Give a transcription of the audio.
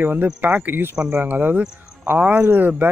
வந்து bag use பண்ணுறாங்க. அதாவது 6.